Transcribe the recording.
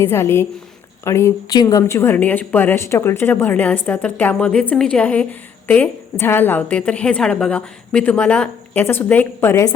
झाली आणि चिंगमची भरणी, अशी बऱ्याचशा चॉकलेटच्या ज्या भरण्या असतात, तर त्यामध्येच मी जे आहे ते झाडं लावते. तर हे झाड बघा, मी तुम्हाला याचासुद्धा एक पर्याय.